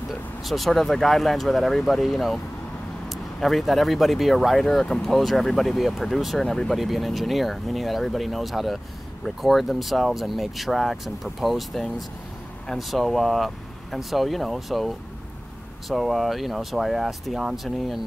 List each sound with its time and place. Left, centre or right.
0.5 s speech: centre